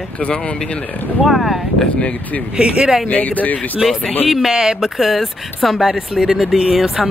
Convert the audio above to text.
Because I don't want to be in there. Why? That's negativity. It ain't negative. Listen, he mad because somebody slid in the DMs talking